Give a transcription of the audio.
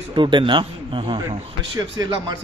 210. ಹಾಂ ಹಾಂ ಹಾಂ. ಫ್ರೆಶ್ FC ಎಲ್ಲ ಮಾಡಿಸಿ.